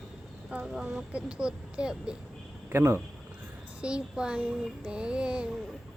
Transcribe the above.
বাবা, আমাকে ধরতে হবে। কেন? সেই পানবেন।